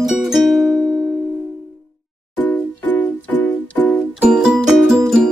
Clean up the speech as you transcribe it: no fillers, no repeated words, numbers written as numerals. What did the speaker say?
(no speech)